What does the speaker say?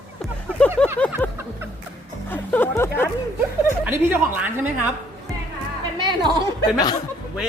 อันนี้พี่เจ้าของร้านใช่ไหมครับ เป็นแม่น้อง เป็นแม่เว